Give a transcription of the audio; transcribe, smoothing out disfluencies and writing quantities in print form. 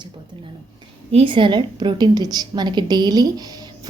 చూపించబోతున్నాను. ఈ salad protein rich, మనకి డైలీ.